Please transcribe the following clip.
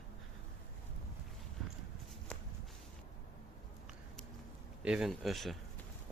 Evin özü.